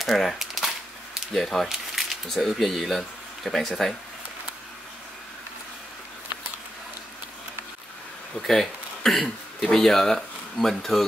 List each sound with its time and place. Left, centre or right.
0.0 s speech: centre
8.4 s speech: centre